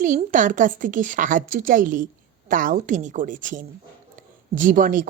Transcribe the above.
তার কাছ থেকে সাহায্য চাইলে তাও তিনি করেছেন। জীবনে।